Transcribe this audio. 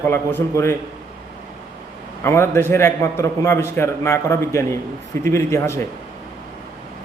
কলা কৌশল করে আমাদের দেশের একমাত্র কোনো আবিষ্কার না করা বিজ্ঞানী পৃথিবীর ইতিহাসে।